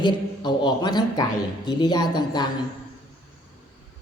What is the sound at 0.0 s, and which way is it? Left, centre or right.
A man's voice, centre.